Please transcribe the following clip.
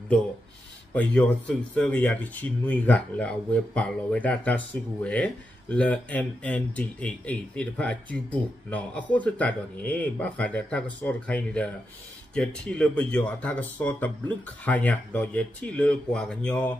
ဒီး ပယီၤသုး 317 ဂၤ လၢအဝဲပာ်လီၤဝဲဒၣ်တၢ်စုကဝဲၤ လၢ MNDAA သ့ၣ်တဖၣ်အစုပူၤနီၤ. အဃိသတးဒီးန့ၣ် ဘၣ်ဃးဒီးတၢ်ကစီၣ်တခါအံၤန့ၣ်ဒီး ယထံၣ်လၢပယီၤအတၢ်ကစီၣ်တဘျုးခါညါ ဒီးယထံၣ်လၢပှၤကညီ